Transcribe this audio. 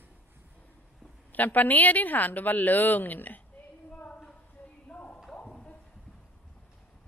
Trampa ner din hand och var lugn.